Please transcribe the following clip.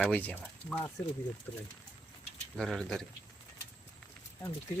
হয়েছে আমার। মাছেরও বিরক্ত লাগে। ধরে ধরে। এখন ঢুকতে।